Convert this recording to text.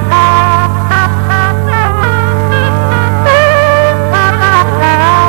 (no speech)